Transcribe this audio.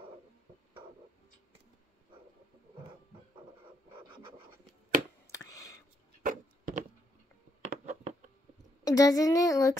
Doesn't it look